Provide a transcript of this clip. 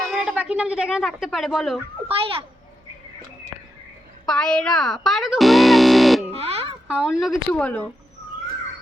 এমন একটা পাখির নাম যেটা এখানে থাকতে পারে, বলো। পায়রা। পায়রা? পায়রা তো হয়ে গেছে। হ্যাঁ, অন্য কিছু বলো।